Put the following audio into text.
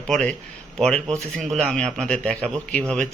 পরের প্রসেসিংগুলো আমি আপনাদের দেখাবো কিভাবে।